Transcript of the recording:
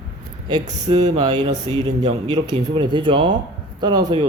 X-1은 0 이렇게 인수분해 되죠? 따라서 요